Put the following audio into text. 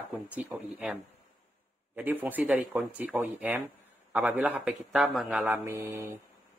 Kunci OEM. Jadi fungsi dari kunci OEM, apabila HP kita mengalami